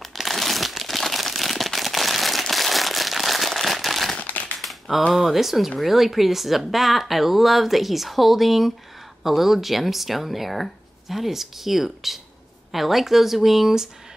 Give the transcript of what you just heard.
Oh, this one's really pretty. This is a bat. I love that he's holding a little gemstone there. That is cute. I like those wings.